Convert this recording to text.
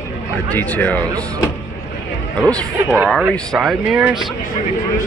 The details. Are those Ferrari side mirrors?